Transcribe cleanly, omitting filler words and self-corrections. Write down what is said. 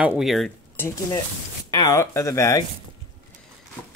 We are taking it out of the bag.